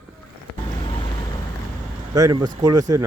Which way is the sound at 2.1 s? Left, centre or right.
Centre.